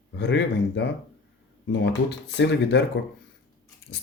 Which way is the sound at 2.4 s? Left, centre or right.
Left.